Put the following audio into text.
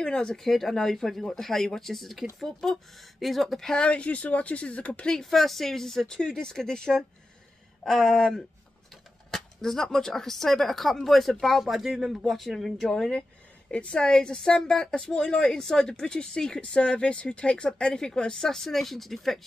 When I was a kid, I know you probably what the hell you watch this as a kid football. These are what the parents used to watch. This is the complete first series. It's a 2-disc edition. There's not much I can say about it. I can't remember what it's about, but I do remember watching and enjoying it. It says, a small light inside the British Secret Service who takes on anything from assassination to defection.